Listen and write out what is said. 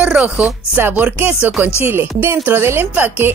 Rojo, sabor queso con chile. Dentro del empaque.